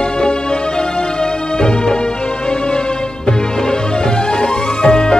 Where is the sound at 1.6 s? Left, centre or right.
Left.